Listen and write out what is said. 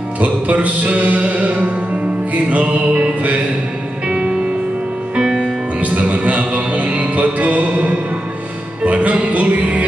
Tot perseguint el vent, ens demanàvem un petó quan em volia.